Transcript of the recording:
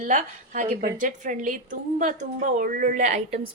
ಹಾಗೆ budget friendly, ತುಂಬಾ ತುಂಬಾ ಒಳ್ಳೊಳ್ಳೆ ಐಟಮ್ಸ್.